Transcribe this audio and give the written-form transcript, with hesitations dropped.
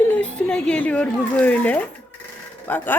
Üstüne geliyor bu böyle. Bak.